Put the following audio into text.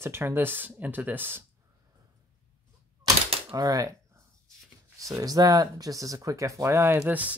to turn this into this. All right. So there's that. Just as a quick FYI, this